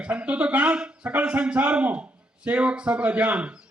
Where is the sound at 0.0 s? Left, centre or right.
Centre.